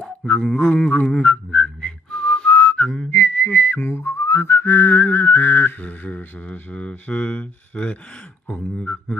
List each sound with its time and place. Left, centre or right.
0.0 s a sound: centre
0.6 s speech: left
1.0 s music: centre
1.3 s whistling: left
3.1 s whistling: left
4.2 s whistling: left
5.9 s speech: left